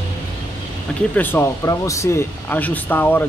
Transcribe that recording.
Aqui, pessoal, para você ajustar a hora